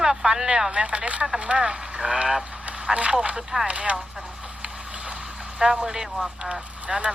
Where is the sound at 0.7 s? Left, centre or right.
Right.